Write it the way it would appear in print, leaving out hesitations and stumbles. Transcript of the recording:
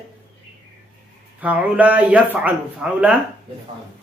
ফাউলা ইয়াফআলু, ফাউলা।